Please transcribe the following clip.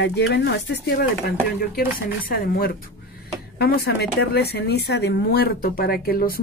Lleven, no, esta es tierra de panteón, yo quiero ceniza de muerto. Vamos a meterle ceniza de muerto para que los